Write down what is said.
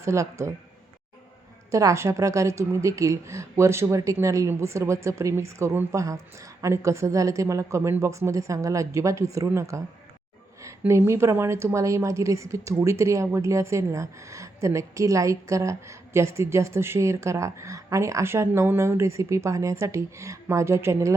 लागतं. तर अशा प्रकारे तुम्ही देखील वर्षभर टिकणारं लिंबू सरबतचं प्रीमिक्स करून पहा आणि कसं झालं ते मला कमेंट बॉक्समध्ये सांगायला अजिबात विसरू नका. नेहमीप्रमाणे तुम्हाला ही माझी रेसिपी थोडी तरी आवडली असेल ना, तर नक्की लाईक करा, जास्तीत जास्त शेअर करा आणि अशा नवनवीन रेसिपी पाहण्यासाठी माझ्या चॅनलला.